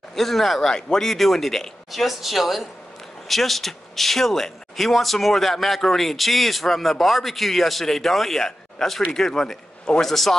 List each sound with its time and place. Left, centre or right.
0.1 s a man's voice: centre